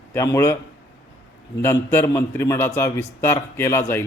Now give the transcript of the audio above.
त्यामुळं नंतर मंत्रिमंडळाचा विस्तार केला जाईल.